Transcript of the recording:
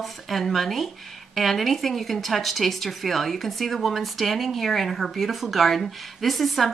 And money, and anything you can touch, taste, or feel. You can see the woman standing here in her beautiful garden. This is something.